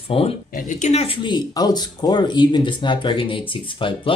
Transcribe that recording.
Phone, and it can actually outscore even the Snapdragon 865 Plus.